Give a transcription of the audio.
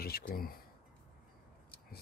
Ему.